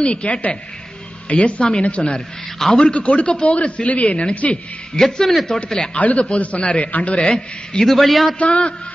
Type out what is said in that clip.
நீ கேட்ட. இயேசுசாமி என்ன சொன்னார்? அவருக்கு கொடுக்க போகிற சிலுவையை நினைச்சு கெத்செமனே தோட்டத்துல அழுத போது சொன்னாரு, ஆண்டவரே, இது வழியாத்தான்.